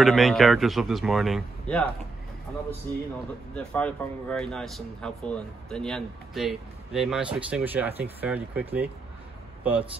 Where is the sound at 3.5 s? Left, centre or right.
Centre.